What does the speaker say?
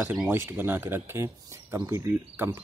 से मॉइस्ट बना के रखें। कंप्लीट।